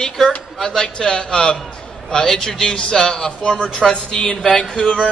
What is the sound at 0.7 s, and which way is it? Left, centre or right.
A man's voice, left.